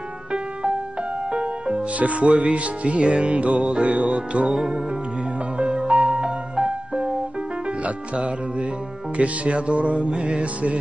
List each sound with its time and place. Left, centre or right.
1.3 s music: right
2.0 s music: right
2.2 s music: right
9.1 s music: right